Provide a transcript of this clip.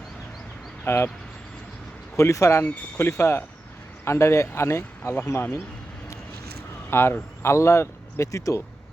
খলিফা আন্ডারে আনে, আল্লাহুম্মা আমিন। আর আল্লাহর ব্যতীত।